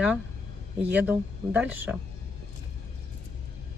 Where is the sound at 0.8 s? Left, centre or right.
Centre.